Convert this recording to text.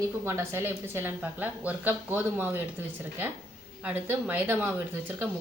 இனிப்பு போண்டா செய்யலாம். எப்படி செய்யலாம்னு பார்க்கலாம். ஒரு கப் கோதுமை மாவு எடுத்து வச்சுருக்கேன். அடுத்து மைதா மாவு எடுத்து வச்சுருக்கேன்.